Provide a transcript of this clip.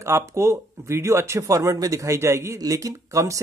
आपको वीडियो अच्छे फॉर्मेट में दिखाई जाएगी, लेकिन कम से